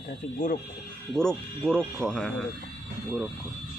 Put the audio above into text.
এটা হচ্ছে গোরক্ষ। গোরক্ষ, হ্যাঁ হ্যাঁ, গোরক্ষ।